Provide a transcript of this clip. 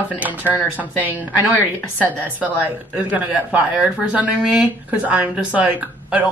If an intern or something, I know I already said this, but like, is gonna get fired for sending me, because I'm just like, I don't